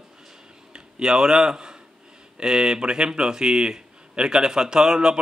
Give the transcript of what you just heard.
Y ahora, por ejemplo, si el calefactor lo